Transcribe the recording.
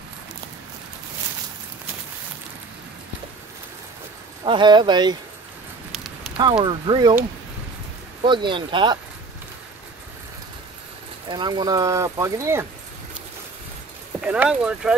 I have a power drill plug-in type, and I'm going to plug it in. And I'm going to try